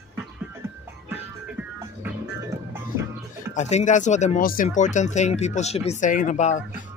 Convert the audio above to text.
I think that's what the most important thing people should be saying about.